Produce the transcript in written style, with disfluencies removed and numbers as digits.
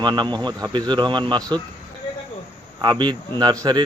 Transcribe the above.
আমার নাম মোহাম্মদ হাফিজুর রহমান মাসুদ, আবিদ নার্সারির।